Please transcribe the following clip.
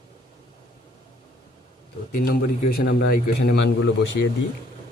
তো 3 নম্বর ইকুয়েশন, আমরা ইকুয়েশনের মানগুলো বসিয়ে দিই।